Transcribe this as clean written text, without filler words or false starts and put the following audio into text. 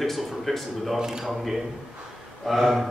Pixel for pixel, the Donkey Kong game.